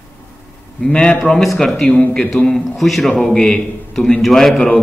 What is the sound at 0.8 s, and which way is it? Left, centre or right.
A man's voice, centre.